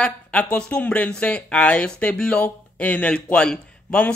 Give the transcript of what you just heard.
Acostúmbrense a este vlog en el cual vamos.